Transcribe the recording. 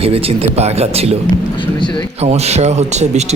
ভেবে চিনতে পা আগাচ্ছিল। সমস্যা হচ্ছে বৃষ্টি।